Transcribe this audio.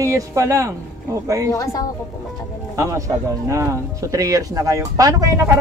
Years pa lang. Okay. Yung asawa ko po matagal na. Ah, mas tagal na. So 3 years na kayo. Paano kayo nakarating?